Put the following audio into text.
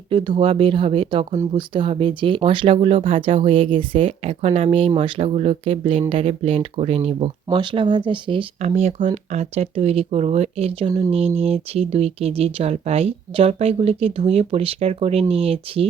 একটু ধোঁয়া বের হবে তখন বুঝতে হবে যে মশলাগুলো ভাজা হয়ে গেছে। এখন আমি এই মশলাগুলোকে ব্লেন্ডারে ব্লেন্ড করে নিব। মশলা ভাজা শেষ। আমি এখন আচার তৈরি করব। এর জন্য নিয়ে নিয়েছি 2 কেজি জলপাই। জলপাইগুলোকে ধুয়ে পরিষ্কার করে নিয়েছি।